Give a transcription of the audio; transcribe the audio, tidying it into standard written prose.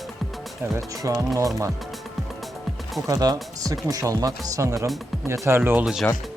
Evet, şu an normal. Bu kadar sıkmış olmak sanırım yeterli olacak.